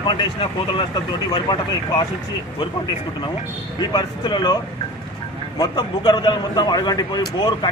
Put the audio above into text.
పంట వేసిన కోతల నష్టంతో వరి పంటపై ఎక్కువ ఆశించి వరి పంట వేసుకుంటున్నాము. ఈ పరిస్థితులలో మొత్తం భూగర్భ జలం మొత్తం అడుగంటిపోయి బోరు.